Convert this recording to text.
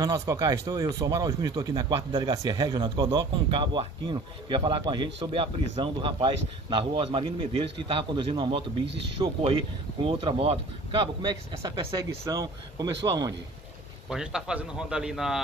Jornal dos Cocais, eu sou Amaral Júnior, estou aqui na quarta delegacia regional de Codó com o Cabo Arquino, que vai falar com a gente sobre a prisão do rapaz na rua Osmarino Medeiros, que estava conduzindo uma moto bis e chocou aí com outra moto. Cabo, como é que essa perseguição começou aonde? Bom, a gente está fazendo ronda ali na